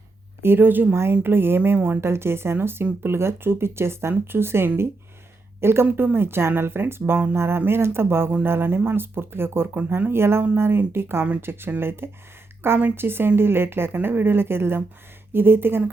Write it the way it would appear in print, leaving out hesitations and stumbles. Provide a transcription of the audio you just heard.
ఈరోజు మా ఇంట్లో ఏమేమి వంటలు చేశానో సింపుల్గా చూపించేస్తాను, చూసేయండి. Welcome to my channel friends. బాగున్నారా? మీరంతా బాగుండాలని మనస్ఫూర్తిగా కోరుకుంటున్నాను. ఎలా ఉన్నారు ఏంటి కామెంట్ సెక్షన్లో అయితే కామెంట్ చేసేయండి. లేట్ లేకుండా వీడియోలోకి వెళ్దాం. ఇదైతే కనుక.